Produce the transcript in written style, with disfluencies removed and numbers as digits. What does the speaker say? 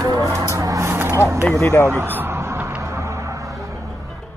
Hot diggity doggy.